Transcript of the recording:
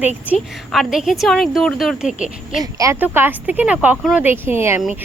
দেখছি আর দেখেছি অনেক দূর দূর থেকে, কিন্তু এত কাছ থেকে না কখনো দেখিনি আমি।